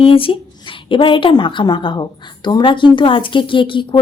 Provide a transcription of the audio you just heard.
নিয়েছি। এবার এটা মাখা মাখা হোক। তোমরা কিন্তু আজকে কে কী।